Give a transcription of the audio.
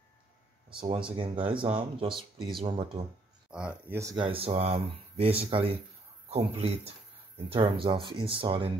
So once again, guys, just please remember to yes guys, so basically complete in terms of installing.